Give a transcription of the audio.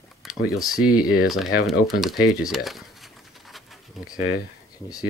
What you'll see is I haven't opened the pages yet. Okay, can you see